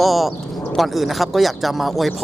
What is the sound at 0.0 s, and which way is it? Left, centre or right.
Speech, centre.